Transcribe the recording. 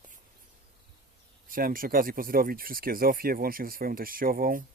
Chciałem przy okazji pozdrowić wszystkie Zofie, włącznie ze swoją teściową.